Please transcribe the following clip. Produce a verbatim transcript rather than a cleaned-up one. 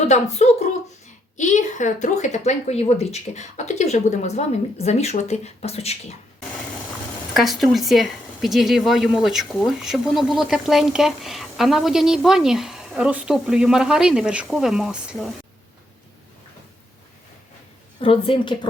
Додам цукру і трохи тепленької водички, а тоді вже будемо з вами замішувати пасочки. В каструльці підігріваю молочко, щоб воно було тепленьке, а на водяній бані розтоплюю маргарин і вершкове масло. Родзинки.